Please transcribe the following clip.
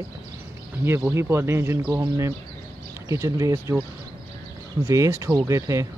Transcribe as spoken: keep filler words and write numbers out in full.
ये वही पौधे हैं जिनको हमने किचन वेस्ट जो वेस्ट हो गए थे।